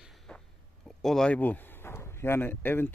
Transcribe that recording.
Olay bu. Yani evin